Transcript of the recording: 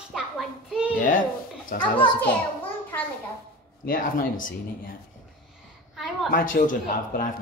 That one too. Yeah? Sounds like lots of I watched it fun. a long time ago. Yeah, I've not even seen it yet. I watched My children have, but I've